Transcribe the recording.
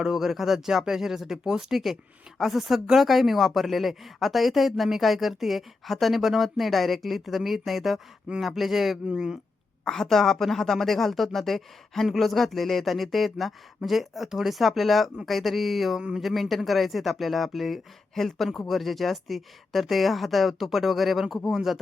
वगैरे खातात, जे आपल्या शरीरासाठी पौष्टिक आहे, असं सगळं काही मी वापरलेलं आहे. आता इथं आहेत ना, मी काय करते, हाताने बनवत नाही डायरेक्टली. तर मी नाही तर आपले जे आपण हातामध्ये घालतो ना, ते हँडग्लोव्ज घातलेले आहेत आणि ते आहेत ना, म्हणजे थोडंसं आपल्याला काहीतरी म्हणजे मेंटेन करायचे आहेत आपल्याला, आपले हेल्थ पण खूप गरजेची असती. तर ते तुपट वगैरे पण खूप होऊन जातं.